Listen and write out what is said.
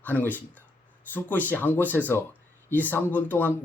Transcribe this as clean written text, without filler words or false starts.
하는 것입니다. 수컷이 한 곳에서 2, 3분 동안.